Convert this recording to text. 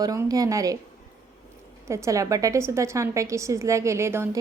करून घेणार आहे. तर चला, बटाटेसुद्धा छानपैकी शिजल्या गेले. 2-3.